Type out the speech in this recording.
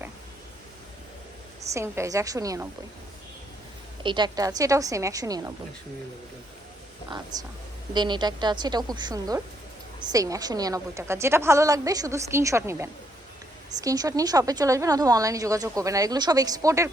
Same price 199। এইটা একটা আছে, এটাও সেম 199। 199 টাকা। আচ্ছা, দেন এটা একটা আছে, এটাও খুব সুন্দর, সেম 199 টাকা। যেটা ভালো লাগবে শুধু স্ক্রিনশট নেবেন, স্ক্রিনশট নিয়ে শপে চলে আসবেন অথবা অনলাইনে যোগাযোগ করবেন। আর এগুলো সব এক্সপোর্টের।